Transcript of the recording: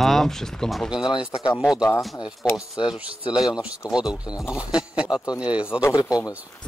Mam, wszystko mam. Bo generalnie jest taka moda w Polsce, że wszyscy leją na wszystko wodę utlenioną. A to nie jest za dobry pomysł.